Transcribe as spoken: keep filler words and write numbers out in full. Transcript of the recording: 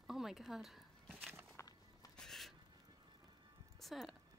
Oh my god. So.